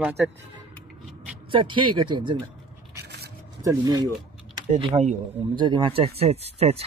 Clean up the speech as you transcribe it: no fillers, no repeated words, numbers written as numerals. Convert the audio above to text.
再贴一个减震的，这里面有，这地方有，我们这地方再。